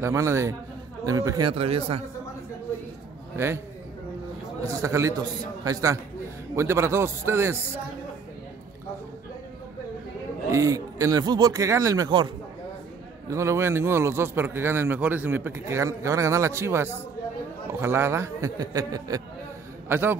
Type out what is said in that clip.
La hermana de mi pequeña traviesa. ¿Eh? Así está Jalitos. Ahí está. Buen día para todos ustedes. Y en el fútbol que gane el mejor. Yo no le voy a ninguno de los dos, pero que gane el mejor. Es mi peque que van a ganar las Chivas. Ojalá, ¿da? Ahí está.